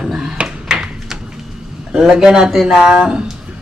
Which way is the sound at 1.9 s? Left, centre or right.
Centre.